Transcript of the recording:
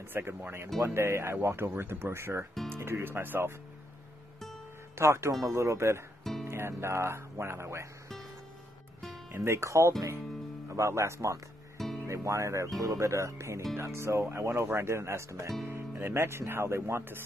And said good morning. And one day I walked over with the brochure, introduced myself, talked to them a little bit, and went on my way. And they called me about last month, and they wanted a little bit of painting done. So I went over and did an estimate, and they mentioned how they want to